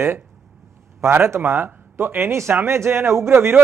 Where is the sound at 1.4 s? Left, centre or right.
Right.